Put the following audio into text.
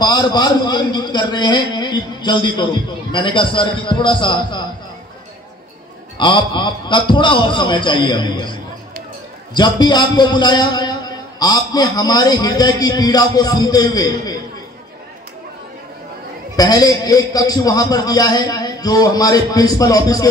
बार बार मुझे इंगित कर रहे हैं कि जल्दी करो। मैंने कहा सर कि थोड़ा सा आपका थोड़ा और समय चाहिए हमें। जब भी आपको बुलाया, आपने हमारे हृदय की पीड़ा को सुनते हुए पहले एक कक्ष वहां पर दिया है जो हमारे प्रिंसिपल ऑफिस के।